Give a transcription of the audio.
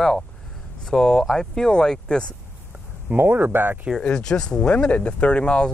So I feel like this motor back here is just limited to 30 miles.